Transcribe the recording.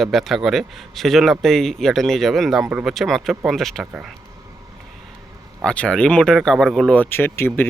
ব্যথা করে, সেজন্য আপনি এই ইয়াটা নিয়ে যাবেন। দাম পড়বে হচ্ছে মাত্র 50 টাকা। আচ্ছা, রিমোটের কাভারগুলো হচ্ছে টিভি।